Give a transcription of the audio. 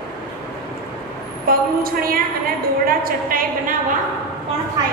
પગલૂછણિયા અને દોરડા ચટાઈ બનાવવા પણ થાય.